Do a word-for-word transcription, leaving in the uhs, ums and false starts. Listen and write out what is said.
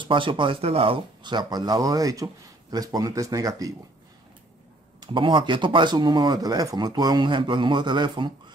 Espacio para este lado, o sea, para el lado derecho, el exponente es negativo. Vamos aquí, esto parece un número de teléfono. Esto es un ejemplo del número de teléfono.